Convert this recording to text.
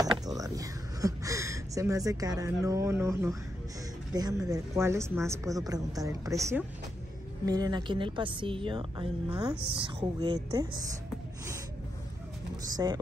Todavía. Se me hace cara. No, no, no. Déjame ver cuáles más puedo preguntar el precio. Miren, aquí en el pasillo hay más juguetes. No sé.